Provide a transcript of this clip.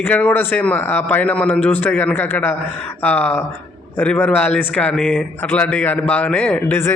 ఇక్కడ కూడా సేమ్ ఆ పైన మనం చూస్తే కనుక అక్కడ రివర్ వ్యాలీస్ కానీ అట్లాంటివి కానీ బాగానే డిజైన్.